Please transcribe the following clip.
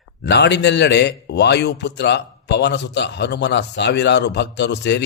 ನಾಡಿನೆಲ್ಲೆಡೆ ವಾಯುಪುತ್ರ ಪವನಸುತ ಹನುಮನ ಸಾವಿರಾರು ಭಕ್ತರು ಸೇರಿ.